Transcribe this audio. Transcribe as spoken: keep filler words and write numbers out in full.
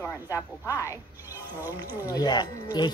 Apple pie. Yeah.